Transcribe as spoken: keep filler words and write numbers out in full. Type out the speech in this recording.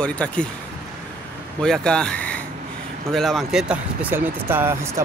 Ahorita aquí voy acá donde la banqueta, especialmente está, está.